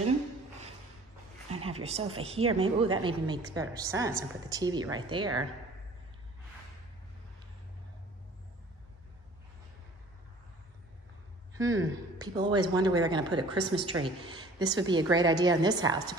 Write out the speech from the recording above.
And have your sofa here. Maybe, oh, that maybe makes better sense, and put the TV right there. People always wonder where they're going to put a Christmas tree. This would be a great idea in this house to